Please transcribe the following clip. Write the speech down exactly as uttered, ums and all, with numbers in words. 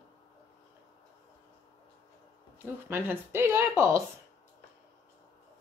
Ooh, mine has big eyeballs.